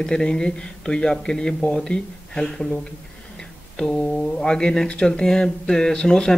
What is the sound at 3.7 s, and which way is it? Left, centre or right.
Speech, centre.